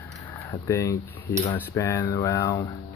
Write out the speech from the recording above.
I think you're gonna spend around